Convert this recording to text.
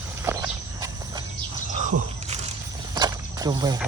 จมไป